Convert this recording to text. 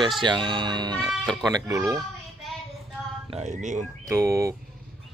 Yang terkonek dulu. Nah, ini untuk.